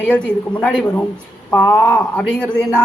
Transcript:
மெய்யெழுத்து இதுக்கு முன்னாடி வரும். பா அப்படிங்கிறது என்ன?